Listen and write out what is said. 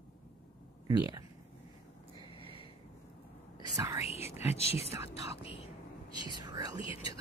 Yeah. Sorry that she's not talking. She's really into the